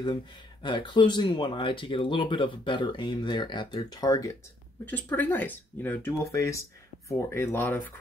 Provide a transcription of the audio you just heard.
Them closing one eye to get a little bit of a better aim there at their target, which is pretty nice. You know, dual face for a lot of